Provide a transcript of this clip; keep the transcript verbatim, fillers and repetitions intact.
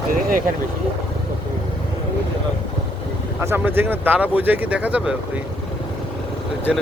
এখানে বেশি। আচ্ছা, আমরা যেখানে দাঁড়াবো ওই জায়গায় কি দেখা যাবে ওই? জেলে?